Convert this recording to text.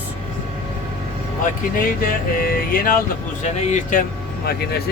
Makineyi de yeni aldık bu sene. İrtem makinesi.